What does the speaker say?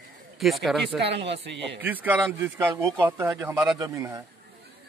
किस कारण से? किस कारण, जिसका वो कहते हैं कि हमारा जमीन है।